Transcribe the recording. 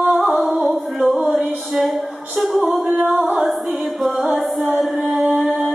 Florișe și cu glas de păsărel.